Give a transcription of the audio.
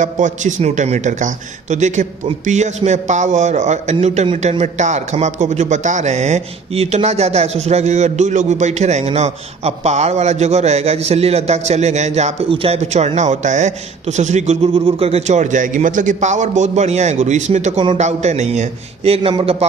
25 Newton metre का। तो देखिए PS में पावर और न्यूटन मीटर में टार्क हम आपको जो बता रहे हैं ये इतना ज़्यादा है ससुरा कि अगर दो लोग भी बैठे रहेंगे ना, अब पहाड़ वाला जगह रहेगा, जैसे लेह लद्दाख चले गए जहाँ पे ऊंचाई पे चढ़ना होता है, तो ससुरी गुड़ गुड़ गुड़ गुड़ करके चढ़ जाएगी। मतलब कि पावर बहुत बढ़िया है गुरु, इसमें तो कोनो डाउट है नहीं है, एक नंबर का।